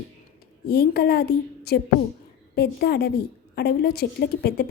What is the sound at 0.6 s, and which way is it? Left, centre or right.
A woman's voice, left.